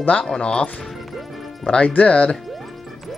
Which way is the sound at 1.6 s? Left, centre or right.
Left.